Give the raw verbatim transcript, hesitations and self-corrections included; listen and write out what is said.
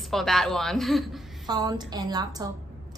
For that one. Phone and laptop.